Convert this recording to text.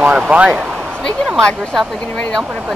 Want to buy it. Speaking of Microsoft, they're getting ready to open up a